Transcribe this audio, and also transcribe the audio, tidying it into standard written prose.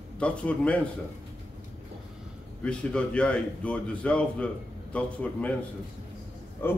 Dat soort mensen. Wist je dat jij door dezelfde dat soort mensen ook